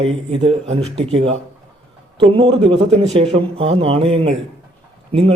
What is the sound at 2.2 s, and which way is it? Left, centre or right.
A man's voice, centre.